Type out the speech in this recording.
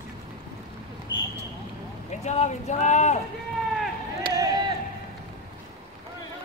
괜찮아, 괜찮아.